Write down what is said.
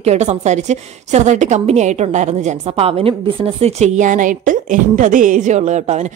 ആയിട്ട് സംസാരിച്ച് ചെറുതായിട്ട് കമ്പനി ആയിട്ടുണ്ടായിരുന്നു ജെൻസ്. അപ്പോൾ അവനും ബിസിനസ് ചെയ്യാനായിട്ട് എന്റെ അതേ ഏജേ ഉള്ളൂ കേട്ടോ അവന്.